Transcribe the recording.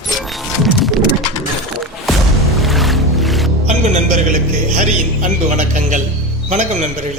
அன்பு நண்பர்களுக்கு ஹரியின் அன்பு வணக்கங்கள். வணக்கம் நண்பர்களே.